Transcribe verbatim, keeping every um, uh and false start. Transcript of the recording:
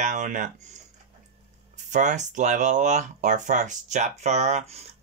Down first level or first chapter.